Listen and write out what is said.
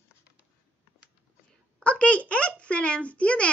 Okay, excellent, students.